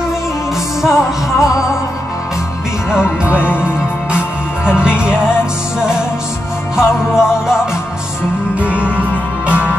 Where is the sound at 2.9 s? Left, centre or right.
Centre.